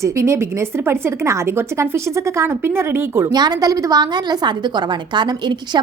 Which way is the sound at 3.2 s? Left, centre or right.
Right.